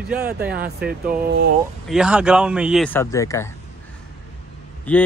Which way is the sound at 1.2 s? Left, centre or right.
Right.